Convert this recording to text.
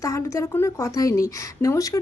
তাহলে তো আর কোনো কথাই নেই। নমস্কার।